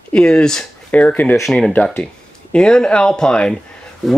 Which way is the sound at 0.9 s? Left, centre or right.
Left.